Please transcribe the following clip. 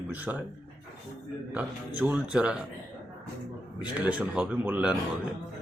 বিষয়, তার চুলচেরা বিশ্লেষণ হবে, মূল্যায়ন হবে।